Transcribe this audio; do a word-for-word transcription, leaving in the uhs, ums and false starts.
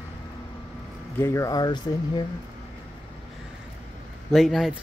Get your R's in here. Late nights.